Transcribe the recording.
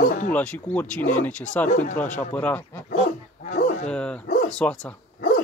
Notula și cu oricine e necesar pentru a-și apăra soața.